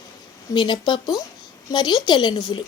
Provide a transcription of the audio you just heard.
మినప్పప్పు మరియు తెల్ల నువ్వులు.